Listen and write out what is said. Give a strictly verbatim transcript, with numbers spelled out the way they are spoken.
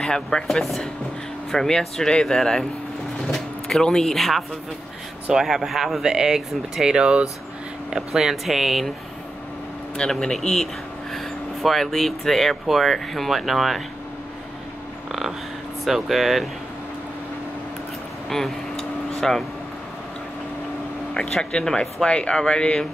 I have breakfast from yesterday that I could only eat half of, so I have a half of the eggs and potatoes, a plantain, that I'm gonna eat before I leave to the airport and whatnot. Oh, it's so good. Mm. So I checked into my flight already.